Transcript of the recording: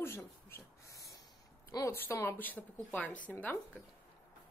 Ужин уже. Вот что мы обычно покупаем с ним, да?